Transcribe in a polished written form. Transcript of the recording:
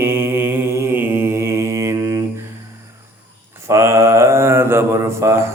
ফা জবর ফা।